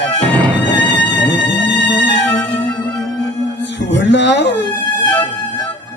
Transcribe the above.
Suvarna.